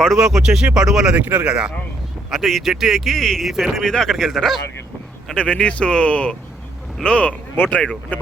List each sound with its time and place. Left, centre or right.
0.0 s speech: centre
1.1 s speech: right
2.3 s speech: centre
5.3 s speech: centre